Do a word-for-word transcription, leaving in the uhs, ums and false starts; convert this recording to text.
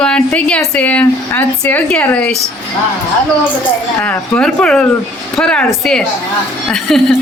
આઠ થઈ ગયા છે. આજ છે અગિયારસ. હા, ભરપૂર ફરાળ છે.